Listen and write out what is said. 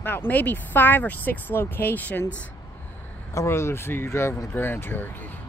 About maybe 5 or 6 locations. I'd rather see you driving a Grand Cherokee.